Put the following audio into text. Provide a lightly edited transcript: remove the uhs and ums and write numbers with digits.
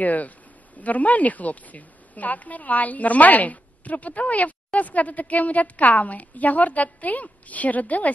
Нормальні хлопці? Так, нормальні. Нормальні? Про Путилу я б хотіла сказати такими рядками. Я горда тим, що родилась.